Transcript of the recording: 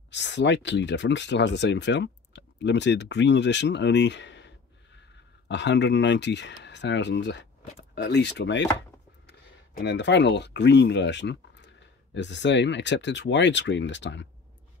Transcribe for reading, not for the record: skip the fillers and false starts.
Slightly different, still has the same film. Limited green edition, only 190,000 at least were made. And then the final green version is the same, except it's widescreen this time.